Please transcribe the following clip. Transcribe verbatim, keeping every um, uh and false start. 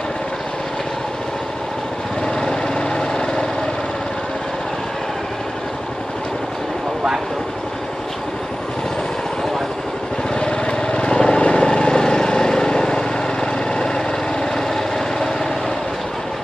Bạn được.